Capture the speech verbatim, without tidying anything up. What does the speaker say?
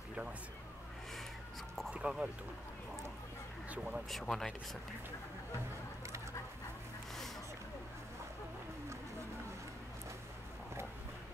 いらないですよ。そっか。って考えると、まあまあしょうがない。しょうがないですね。